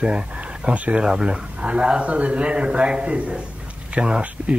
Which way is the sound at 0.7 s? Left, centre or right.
Right.